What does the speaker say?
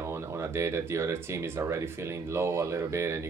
On a day that the other team is already feeling low a little bit and you